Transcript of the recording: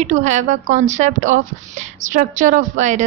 To have a concept of structure of virus.